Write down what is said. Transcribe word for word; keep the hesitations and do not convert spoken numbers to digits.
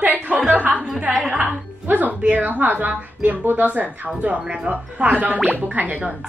在头的哈姆太郎。为什么别人化妆脸部都是很陶醉，我们两个化妆脸部看起来都很